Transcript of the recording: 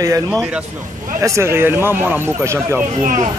Est-ce réellement mwana mboka Jean-Pierre Bumba?